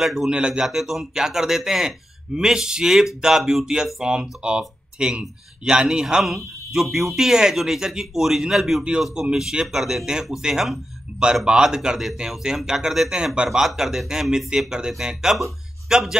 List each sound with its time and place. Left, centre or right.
0.0 s speech: centre
0.3 s speech: centre